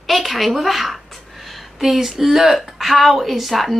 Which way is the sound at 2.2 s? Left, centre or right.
Centre.